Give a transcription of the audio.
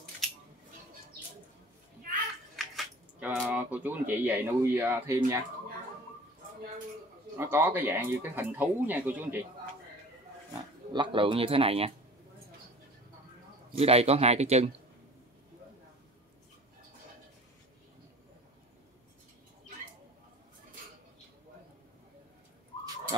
Cho cô chú anh chị về nuôi thêm nha. Nó có cái dạng như cái hình thú nha cô chú anh chị. Đó, lắc lượng như thế này nha. Dưới đây có hai cái chân.